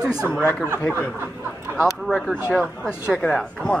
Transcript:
Do some record picking. Alpha Record Show. Let's check it out. Come on.